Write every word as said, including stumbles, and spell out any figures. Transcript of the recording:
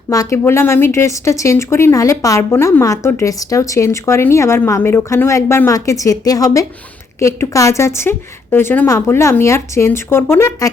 মাকে বললাম আমি ড্রেসটা চেঞ্জ করি, নাহলে পারবো না। মা তো ড্রেসটাও চেঞ্জ করেনি, আবার মামের ওখানেও একবার মাকে যেতে হবে, একটু কাজ আছে, তো ওই জন্য মা বললো আমি আর চেঞ্জ করবো না।